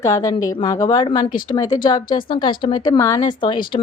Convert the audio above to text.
కాదండి. మగవాడు మనకి ఇష్టమైతే జాబ్ చేస్తాం, కష్టమైతే మానేస్తాం. ఇష్టం.